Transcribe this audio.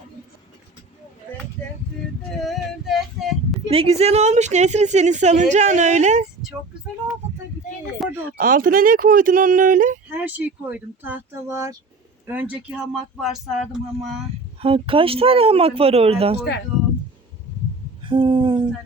Ne güzel olmuş Nesrin senin salıncağın öyle. Çok güzel oldu tabii ki. Orada oturdum. Altına ne koydun onun öyle? Her şeyi koydum. Tahta var. Önceki hamak var, sardım hamağı. Ha, kaç tane hamak var orada? Koydum. Ha.